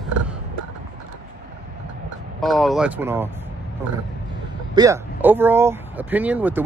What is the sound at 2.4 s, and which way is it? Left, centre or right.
Speech, centre.